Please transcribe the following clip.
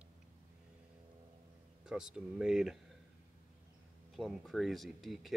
Custom made Plum Crazy DK.